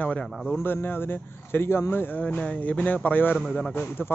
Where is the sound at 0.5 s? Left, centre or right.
Left.